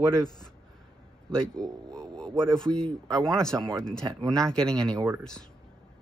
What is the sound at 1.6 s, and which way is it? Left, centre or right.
Speech, centre.